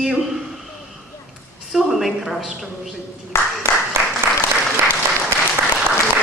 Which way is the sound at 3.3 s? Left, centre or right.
Left.